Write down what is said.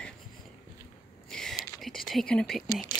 Good to take on a picnic.